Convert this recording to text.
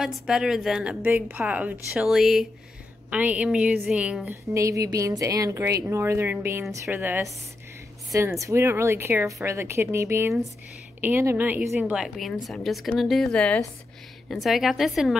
What's better than a big pot of chili? I am using navy beans and Great Northern beans for this, since we don't really care for the kidney beans, and I'm not using black beans, so I'm just gonna do this. And so I got this in